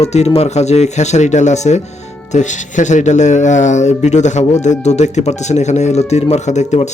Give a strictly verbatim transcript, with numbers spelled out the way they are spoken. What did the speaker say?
তীর মার্কা যে খেসারি ডাল আছে, তো খেসারি ডালের ভিডিও দেখাবো। তো দেখতে পারতেছেন এখানে হলো তীর মার্কা দেখতে পারতেছেন।